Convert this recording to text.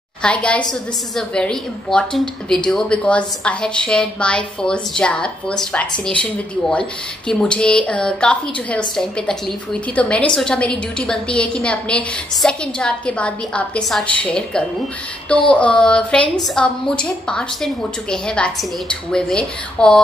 Hi guys, so this is a very important video because I had shared my first jab, first vaccination with you all कि मुझे काफ़ी जो है उस time पे तकलीफ़ हुई थी, तो मैंने सोचा मेरी ड्यूटी बनती है कि मैं अपने सेकंड जैब के बाद भी आपके साथ शेयर करूं। तो फ्रेंड्स, मुझे 5 दिन हो चुके हैं वैक्सीनेट हुए हुए और।